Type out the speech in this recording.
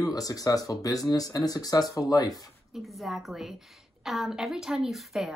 A successful business, and a successful life. Exactly. Every time you fail,